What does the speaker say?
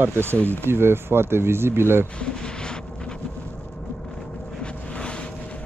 Foarte senzitive, foarte vizibile.